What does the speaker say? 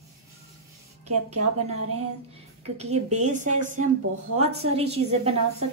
कि आप क्या बना रहे हैं, क्योंकि ये बेस है, इससे हम बहुत सारी चीज़ें बना सकते।